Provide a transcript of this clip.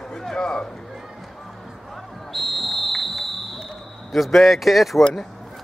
Good job. Just bad catch, wasn't it?